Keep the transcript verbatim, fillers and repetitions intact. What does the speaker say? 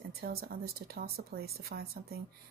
and tells the others to toss the plates to find something.